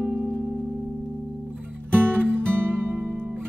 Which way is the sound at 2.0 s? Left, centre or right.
Right.